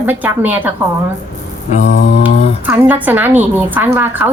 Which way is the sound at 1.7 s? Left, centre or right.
Left.